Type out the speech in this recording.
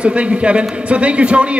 So thank you, Kevin. So thank you, Tony.